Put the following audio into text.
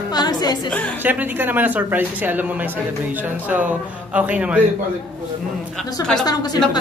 Parang seses. Siyempre, di ka naman na-surprise kasi alam mo may celebration. So, okay naman. Na-surprise, tanong kasi.